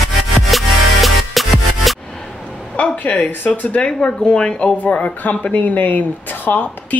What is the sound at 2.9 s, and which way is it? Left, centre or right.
Speech, left.